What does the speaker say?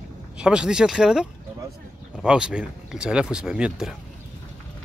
شحال باش خديتي هذا الخير هذا؟ 74، 3700 درهم.